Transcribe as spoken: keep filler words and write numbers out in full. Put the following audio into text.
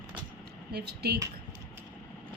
Lipstick.